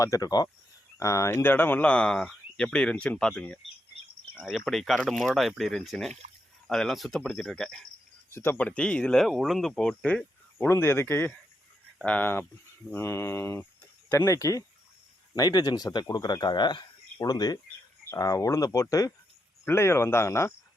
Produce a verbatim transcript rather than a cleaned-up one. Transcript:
பார்த்துட்ருக்கோம். இந்த இடமெல்லாம் எப்படி இருந்துச்சுன்னு பார்த்துங்க. எப்படி கரடு முரடாக எப்படி இருந்துச்சுன்னு அதெல்லாம் சுத்தப்படுத்திட்டு இருக்கேன். சுத்தப்படுத்தி இதில் உளுந்து போட்டு, உளுந்து எதுக்கு, தென்னைக்கு நைட்ரஜன் சத்தை கொடுக்குறக்காக உளுந்து உளுந்தை போட்டு பிள்ளைகள் வந்தாங்கன்னா.